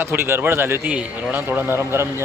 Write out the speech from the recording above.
थोडी गडबड झाली होती, रोडा थोडं नरम गरम.